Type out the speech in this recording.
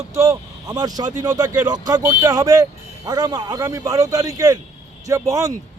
আমার স্বাধীনতাকে রক্ষা করতে হবে। আগামী 12 তারিখের যে বন্ধ,